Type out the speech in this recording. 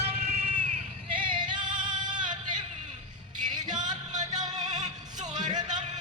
गिरिजात्मजं सुवरदं.